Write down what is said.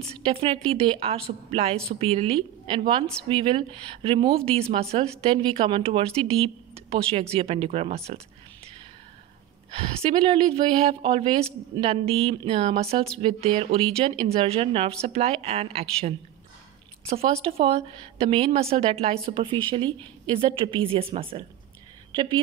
Definitely they are lie superiorly, and once we will remove these muscles, then we come on towards the deep posterior axioappendicular muscles. Similarly, we have always done the muscles with their origin, insertion, nerve supply and action. So first of all, the main muscle that lies superficially is the trapezius muscle.